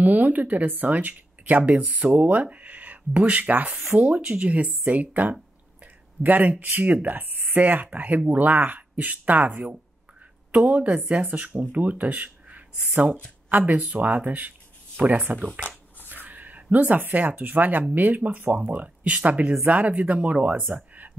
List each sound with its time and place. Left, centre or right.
0.0 s speech: right